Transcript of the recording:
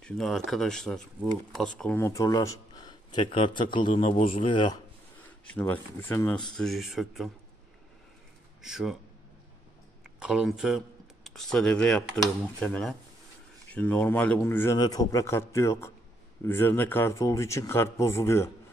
Şimdi arkadaşlar bu Askolu motorlar tekrar takıldığında bozuluyor ya. Şimdi bak, üzerinden ısıtıcıyı söktüm. Şu kalıntı kısa devre yaptırıyor muhtemelen. Şimdi normalde bunun üzerinde toprak hattı yok. Üzerinde kart olduğu için kart bozuluyor.